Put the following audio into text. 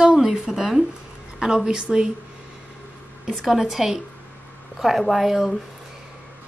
All new for them, and obviously it's gonna take quite a while.